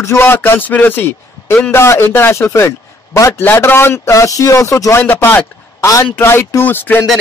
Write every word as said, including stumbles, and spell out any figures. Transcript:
Bourgeois conspiracy in the international field. But later on, uh, she also joined the pact and tried to strengthen.